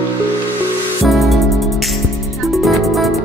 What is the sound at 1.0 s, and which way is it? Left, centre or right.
Music, centre.